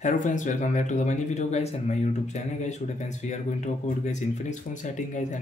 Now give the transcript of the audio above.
Hello friends, welcome back to the money video guys and my YouTube channel guys. Today friends, we are going to talk about guys Infinix phone setting guys, and